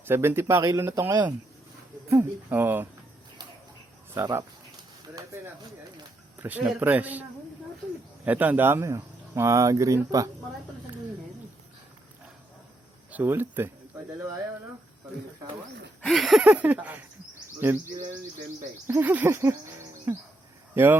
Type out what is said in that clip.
70 pa kilo na to ngayon. Oo. Sarap. Fresh na fresh. Ito, ang dami oh. Mga green pa. Sulit eh. Padalawa yun, no? Pag nagsawa. Yun. Ni Bembeng. Yung